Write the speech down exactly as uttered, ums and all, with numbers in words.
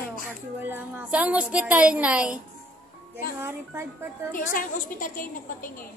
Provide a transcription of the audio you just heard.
Kasi wala nga. Saan hospital, Nay? January five pa to. Hindi, saan hospital kayo nagpatingin?